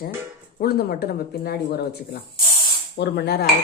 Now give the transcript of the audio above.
உளுந்து மட்டும் நம்ம பின்னாடி ஊற வச்சுக்கலாம். 1 மணி நேரம்.